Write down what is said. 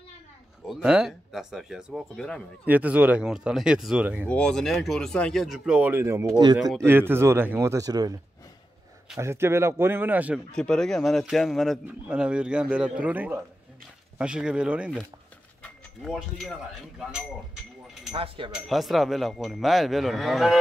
Bo'ldi aka, dastavkasi bor, qilib beraman aka. Eti zo'r ekan o'rtoqlar, eti zo'r ekan. Bo'g'ozini ham ko'rsan aka, juplab oladigan bo'g'ozi ham o'ta. Eti zo'r ekan, o'ta chiroyli. Ashatga belab qo'ying buni, shu teparaga, mana yerga, mana bu yerga ham belab turavering. Mana shu yerga belavering-da. Yuvoshligini qarang, jonivor. Pastga bel. Pastroq belab qo'ying. Mayli, belavering.